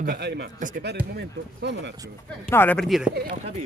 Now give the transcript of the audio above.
Ma ti pare il momento? Fammi un attimo. No, era per dire. Ho capito.